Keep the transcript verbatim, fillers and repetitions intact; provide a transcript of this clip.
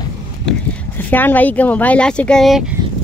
सुफियान भाई का मोबाइल आ चुका है।